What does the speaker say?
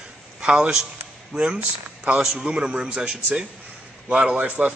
Polished rims, polished aluminum rims I should say. A lot of life left.